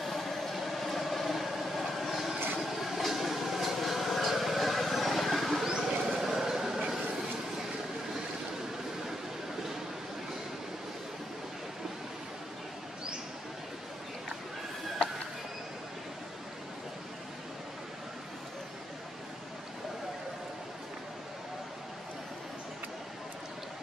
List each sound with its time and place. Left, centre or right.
0.0 s vehicle: centre
5.7 s vehicle: right
6.0 s a sound: centre